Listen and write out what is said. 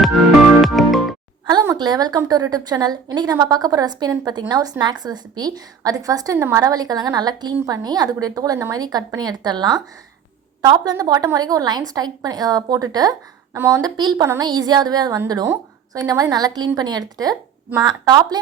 Hello மக்களே, welcome to YouTube channel. இன்றைக்கி நம்ம பார்க்க போகிற ரெசிபி என்னென்னு பார்த்தீங்கன்னா ஒரு ஸ்நாக்ஸ் ரெசிபி. அதுக்கு ஃபஸ்ட்டு இந்த மரவள்ளி கிழங்கை நல்லா க்ளீன் பண்ணி அதுக்குடைய தோலை இந்த மாதிரி கட் பண்ணி எடுத்துடலாம். டாப்லேருந்து பாட்டம் வரைக்கும் ஒரு லைன் ஸ்ட்ரைக் பண்ணி போட்டுட்டு நம்ம வந்து பீல் பண்ணோம்னா ஈஸியாக அதுவே அது வந்துடும். ஸோ இந்த மாதிரி நல்லா க்ளீன் பண்ணி எடுத்துகிட்டு டாப்லேயும்.